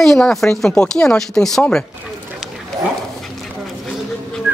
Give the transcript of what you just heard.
Aí na frente um pouquinho, não, acho que tem sombra.